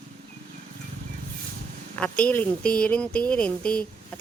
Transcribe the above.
A tí lin ti, lin ti, lin ti.